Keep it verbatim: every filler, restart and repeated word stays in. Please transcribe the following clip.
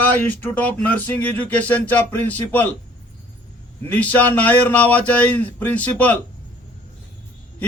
Institute of nursing एज्युकेशनच्या principal निशा नायर नावाच्या principal.